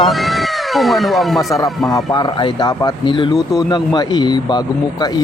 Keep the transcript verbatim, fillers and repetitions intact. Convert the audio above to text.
Kung ano ang masarap, mga par, ay dapat niluluto ng mai bago mo kainin.